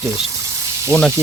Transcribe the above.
Test. ও নাকি।